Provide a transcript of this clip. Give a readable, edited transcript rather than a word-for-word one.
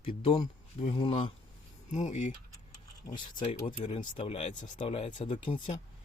Піддон двигуна. Ну і ось в цей отвір він вставляється. Вставляється до кінця.